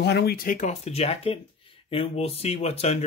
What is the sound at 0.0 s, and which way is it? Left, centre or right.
Speech, left.